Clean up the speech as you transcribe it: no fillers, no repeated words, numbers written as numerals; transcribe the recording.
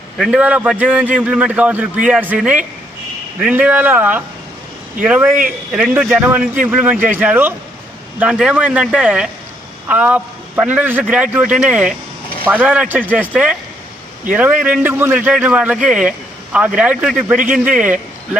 2018 నుంచి ఇంప్లిమెంట్ కావాల్సిన పీఆర్సీని 2022 జనవరి నుంచి ఇంప్లిమెంట్ చేసినారు. దాంతో ఏమైందంటే ఆ 12 లక్షల గ్రాట్యుటీని 16 లక్షలు చేస్తే 22కు ముందు రిటైర్డ్ వాళ్ళకి ఆ గ్రాట్యుటీ పెరిగింది.